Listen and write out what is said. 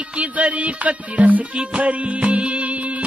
की जरी कति रस की भरी।